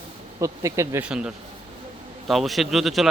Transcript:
প্রত্যেকটা ড্রেস সুন্দর। তো অবশ্যই দ্রুত চলে।